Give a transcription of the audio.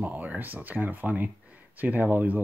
Smaller, so it's kind of funny. So you'd have all these little